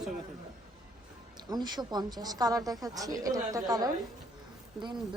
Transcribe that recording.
1950। Colour দেখাচ্ছি, এটা একটা কালার, দেন।